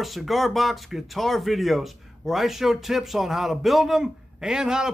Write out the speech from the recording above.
Cigar Box Guitar videos, where I show tips on how to build them and how to